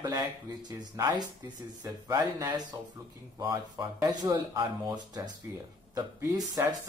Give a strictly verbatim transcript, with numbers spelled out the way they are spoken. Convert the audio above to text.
Black, which is nice. This is a very nice of looking watch for casual or most dress wear. The piece sets.